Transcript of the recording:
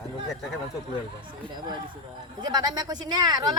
একটা খাবেন চোখ লয়ে। যে বাদামিয়া কইছি না।